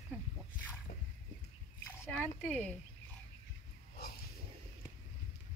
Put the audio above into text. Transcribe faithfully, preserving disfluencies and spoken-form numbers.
ಶಾಂತಿ.